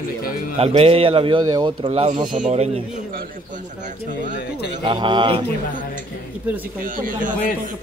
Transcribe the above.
Tal vez ella la vio de otro lado, no salvadoreña. Ajá. Y pero si.